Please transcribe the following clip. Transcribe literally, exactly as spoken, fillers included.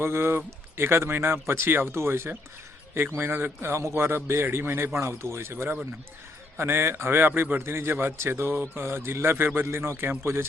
લગભગ એકાદ મહિના પછી આવતું હોય છે. એક મહિના, અમુક વાર બે અઢી મહિને પણ આવતું હોય છે, બરાબર ને? અને હવે આપણી ભરતીની જે વાત છે તો જિલ્લા ફેરબદલીનો કેમ્પો જે.